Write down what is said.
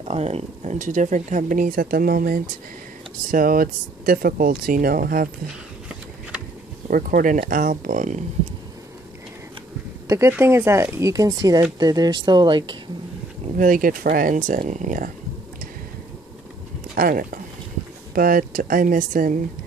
on into different companies at the moment, so it's difficult to, you know, have record an album. The good thing is that you can see that they're still like really good friends, and yeah, I don't know, but I miss him.